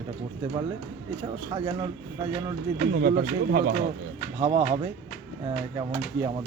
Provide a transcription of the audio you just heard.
এটা করতে পারলে। এছাড়াও সাজানোর টাজানোর যে দিকগুলো সেগুলো তো ভাবা হবে, কেমন কি আমাদের।